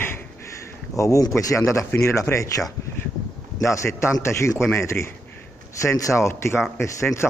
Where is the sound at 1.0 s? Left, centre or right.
Left.